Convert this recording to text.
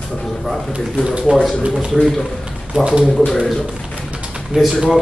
Questa cosa qua, perché il tiro da fuori, se decostruito, va comunque preso. Nel secondo